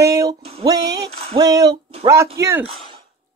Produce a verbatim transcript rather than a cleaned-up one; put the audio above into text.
Will, we will rock you.